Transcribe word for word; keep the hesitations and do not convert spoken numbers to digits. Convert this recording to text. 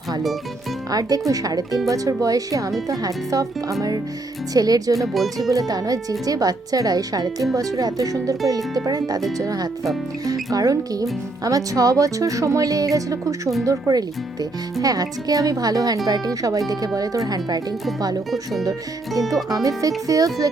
ভালো। আর দেখুন, সাড়ে তিন বছর বয়সে আমি তো হ্যাটস অফ আমার ছেলের জন্য বলছি বলে তা নয়, যে যে বাচ্চারা এই সাড়ে তিন বছরে এত সুন্দর করে লিখতে পারেন তাদের জন্য হ্যাটস অফ। কারণ কি, আমার ছ বছর সময় লেগে গেছিলো খুব সুন্দর করে লিখতে। হ্যাঁ, আজকে আমি ভালো হ্যান্ডরাইটিং, সবাই দেখে বলে তোর হ্যান্ডরাইটিং খুব ভালো, খুব সুন্দর, কিন্তু আমি সিক্স ইয়ার্স।